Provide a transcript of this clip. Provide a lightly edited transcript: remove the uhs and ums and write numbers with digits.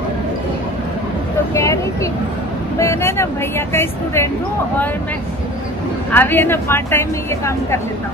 तो कह रही कि मैंने ना भैया का स्टूडेंट हूँ और मैं अभी है ना पार्ट टाइम में ये काम कर लेता हूँ।